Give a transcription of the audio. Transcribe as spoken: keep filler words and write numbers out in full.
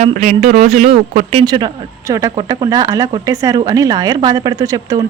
రెండు రోజులు కొట్టించు చోట కొట్టకుండా అలా కొట్టేశారు అని లాయర్ బాధపడుతూ చెప్తూ.